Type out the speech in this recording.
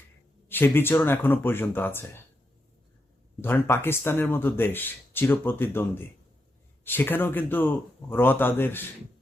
সে বিচরণ এখনো পর্যন্ত আছে। ধরেন পাকিস্তানের মতো দেশ চিরপ্রতিদ্বন্দ্বী, সেখানেও কিন্তু তাদের।